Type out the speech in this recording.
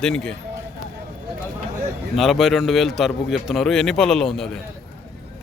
దీనికి 42,000 తరపుకు చెప్తున్నారు. ఎన్ని పళ్ళలో ఉంది అది?